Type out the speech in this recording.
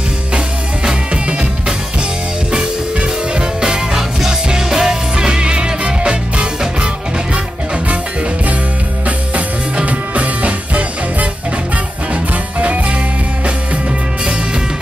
I just can't wait to see.